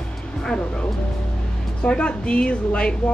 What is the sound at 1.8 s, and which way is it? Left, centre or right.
Speech, left.